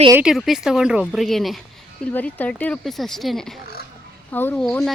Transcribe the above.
80 rupees ತೊಗೊಂಡ್ರು ಒಬ್ರಿಗೇನೆ. ಇಲ್ಲಿ ಬರೀ 30 ರುಪೀಸ್ ಅಷ್ಟೇ. ಅವರು ಓನ್.